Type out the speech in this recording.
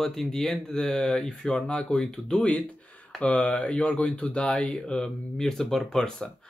But in the end, if you are not going to do it, you are going to die a miserable person.